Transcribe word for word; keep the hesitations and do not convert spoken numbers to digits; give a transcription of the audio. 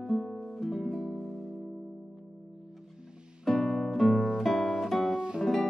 (no speech)